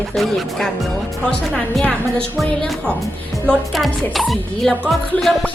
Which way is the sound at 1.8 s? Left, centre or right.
Centre.